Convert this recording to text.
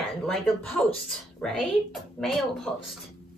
Like a post, right? Mail post.